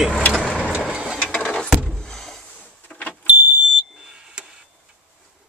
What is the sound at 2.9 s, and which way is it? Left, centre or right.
Vehicle, left.